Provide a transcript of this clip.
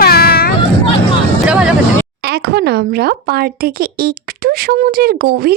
এখন আমরা পাড় থেকে একটু সমুদ্রের গভীর।